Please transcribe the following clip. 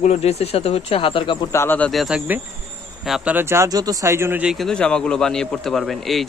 ড্রেসের সাথে হচ্ছে হাতার কাপড়টা আলাদা দেওয়া থাকবে। হ্যাঁ, আপনারা যার যত সাইজ অনুযায়ী কিন্তু জামাগুলো বানিয়ে পড়তে পারবেন। এই।